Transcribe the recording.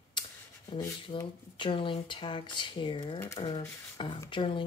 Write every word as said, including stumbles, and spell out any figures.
And there's little journaling tags here, or uh, journaling.